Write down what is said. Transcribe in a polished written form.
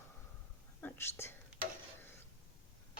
Бачите.